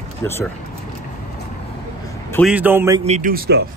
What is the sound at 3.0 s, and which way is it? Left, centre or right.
Speech, right.